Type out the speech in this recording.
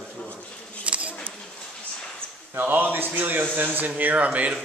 Now all of these speleothems in here are made of